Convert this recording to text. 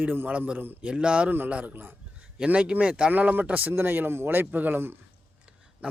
வீடும் வளம் பெறும். எல்லாரும் நல்லா இருக்கலாம். என்றைக்குமே தன்னலமற்ற சிந்தனைகளும் உழைப்புகளும்.